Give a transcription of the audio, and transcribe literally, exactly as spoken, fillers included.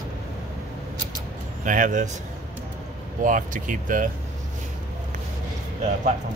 And I have this block to keep the, the platform.